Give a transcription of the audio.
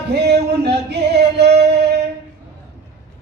घेऊन गेले.